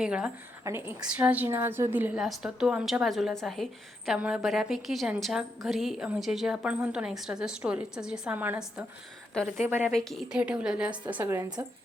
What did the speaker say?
वेगळा आणि एक्स्ट्रा जिना जो दिलेला असतो तो आमच्या बाजूलाच आहे. त्यामुळे बऱ्यापैकी ज्यांच्या घरी म्हणजे जे आपण म्हणतो ना एक्स्ट्राचं स्टोरेजचं जे सामान असतं, तर ते बऱ्यापैकी इथे ठेवलेलं असतं सगळ्यांचं.